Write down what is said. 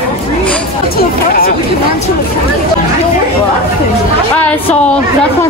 To the front so we can run to the front. Alright, so that's my